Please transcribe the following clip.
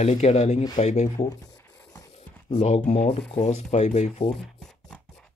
पहले क्या डालेंगे, pi by 4 log mod cos pi by 4।